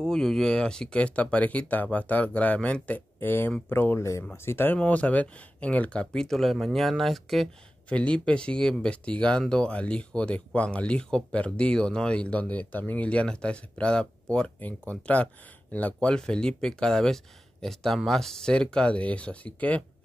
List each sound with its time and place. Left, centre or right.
0.0 s speech: centre; by 4.7 s left
4.7 s speech: centre
7.9 s speech: centre